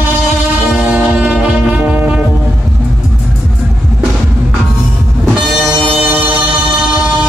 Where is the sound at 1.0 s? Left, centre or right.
Centre.